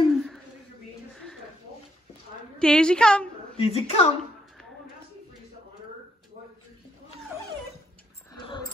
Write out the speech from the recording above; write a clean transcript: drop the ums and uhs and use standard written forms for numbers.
Daisy, come. Daisy, come.